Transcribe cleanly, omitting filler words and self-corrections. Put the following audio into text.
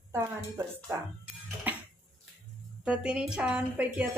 आणि बस्ता. तर तिने छानपैकी आता.